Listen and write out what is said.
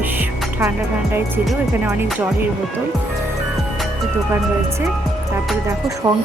ঠান্ডা ঠান্ডাই ছিল। এখানে অনেক জলের বোতল দোকান রয়েছে। তারপরে দেখো।